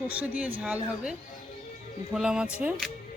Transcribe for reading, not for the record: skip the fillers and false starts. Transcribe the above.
সর্ষে দিয়ে ঝাল হবে ভোলা মাছের।